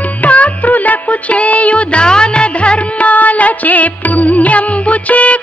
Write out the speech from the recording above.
పాత్రులకు చేయు దాన ధర్మాలచే పుణ్యంబు.